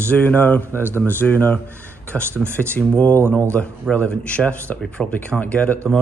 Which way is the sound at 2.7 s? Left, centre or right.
Left.